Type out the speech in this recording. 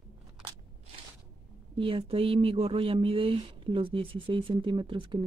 Y hasta ahí mi gorro ya mide los 16 centímetros que